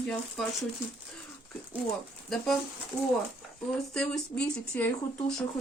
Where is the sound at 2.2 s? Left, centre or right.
Centre.